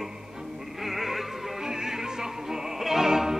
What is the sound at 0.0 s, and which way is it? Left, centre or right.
Music, centre.